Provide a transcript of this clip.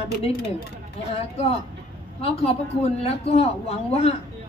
ไปนิดหนึ่งนะคะก็ ขอขอบพระคุณแล้วก็หวังว่า